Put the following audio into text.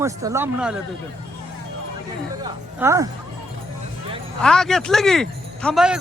मस्त लांब आलं तिथं. हा हा, घेतलं की. थांबा एक.